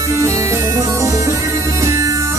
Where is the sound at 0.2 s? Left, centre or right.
Right.